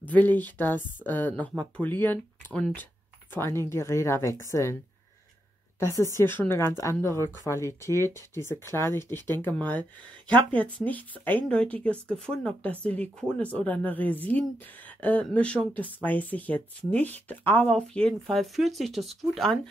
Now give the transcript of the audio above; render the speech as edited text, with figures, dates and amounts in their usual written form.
Will ich das nochmal polieren und vor allen Dingen die Räder wechseln. Das ist hier schon eine ganz andere Qualität, diese Klarsicht. Ich denke mal, ich habe jetzt nichts Eindeutiges gefunden, ob das Silikon ist oder eine Resin-Mischung, das weiß ich jetzt nicht. Aber auf jeden Fall fühlt sich das gut an.